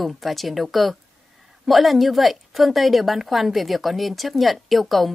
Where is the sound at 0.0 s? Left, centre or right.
Centre.